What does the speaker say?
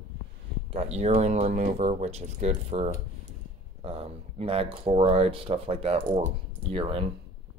Got urine remover, which is good for mag chloride, stuff like that, or urine.